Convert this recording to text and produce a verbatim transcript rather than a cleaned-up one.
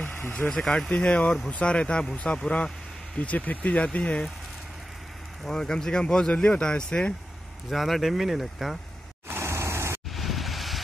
जैसे काटती है और भूसा रहता है, भूसा पूरा पीछे फेंकती जाती है और कम से कम बहुत जल्दी होता है, इससे ज़्यादा टाइम भी नहीं लगता।